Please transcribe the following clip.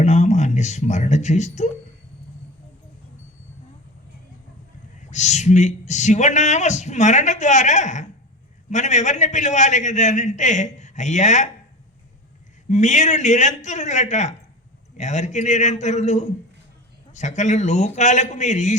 శివనామాన్ని స్మరణ చేస్తూ శివనామ స్మరణ ద్వారా మనం ఎవరిని పిలవాలి కదా అంటే, అయ్యా మీరు నిరంతరులట. ఎవరికి నిరంతరులు? సకల లోకాలకు మీరు.